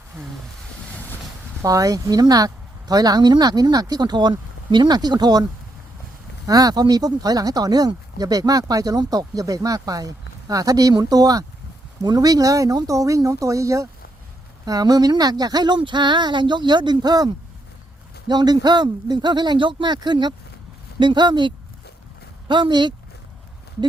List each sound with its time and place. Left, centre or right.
1.6 s speech: right
6.5 s speech: right
14.6 s speech: right